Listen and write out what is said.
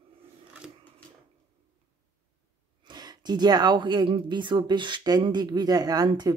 Die dir auch irgendwie so beständig wieder Ernte